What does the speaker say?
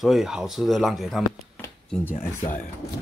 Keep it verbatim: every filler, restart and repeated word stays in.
所以好吃的让给他们，真正会使。